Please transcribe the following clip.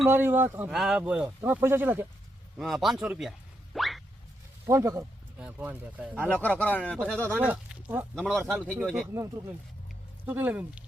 મારી વાત સાંભળો. હા, બોલો. તમારા પૈસા કેટલા થયા? હા, 500 રૂપિયા. ફોન પે કરો. હા, ફોન પે કરે. હાલો, કરો કરો અને પછી તો તમે જમણવાર ચાલુ થઈ ગયો છે. મેમ, થોડુંક લઈ લે, થોડુંક લઈ લે મેમ.